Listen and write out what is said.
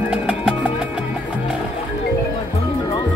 Like, don't get me wrong.